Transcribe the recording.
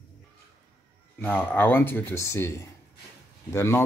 Now I want you to see the knob.